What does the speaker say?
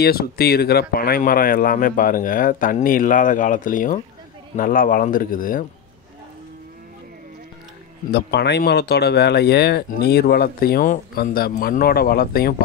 சுற்றி இருக்கிற பனை மரம் எல்லாமே பாருங்கள், தண்ணி இல்லாத காலத்துலேயும் நல்லா வளர்ந்துருக்குது. இந்த பனை மரத்தோட வேலையே நீர் வளத்தையும் அந்த மண்ணோட வளத்தையும்.